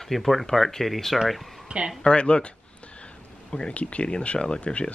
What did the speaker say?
The important part, Katie, sorry. Okay. All right, look. We're going to keep Katie in the shot. Look, there she is.